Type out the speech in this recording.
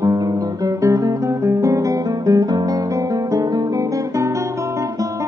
(no speech)